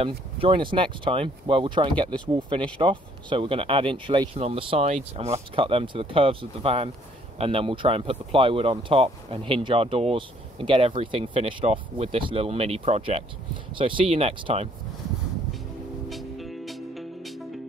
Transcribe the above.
Join us next time where we'll try and get this wall finished off. So we're going to add insulation on the sides and we'll have to cut them to the curves of the van, and then we'll try and put the plywood on top and hinge our doors and get everything finished off with this little mini project. So see you next time.